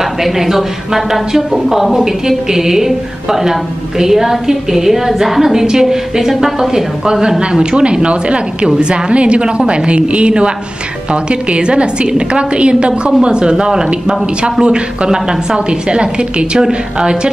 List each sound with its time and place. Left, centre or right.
0.0 s a woman's voice: centre